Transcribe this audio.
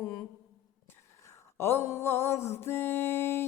Allah.